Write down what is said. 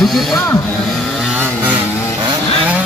Dikit pa.